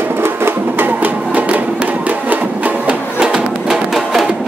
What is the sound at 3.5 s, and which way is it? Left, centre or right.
Music, centre.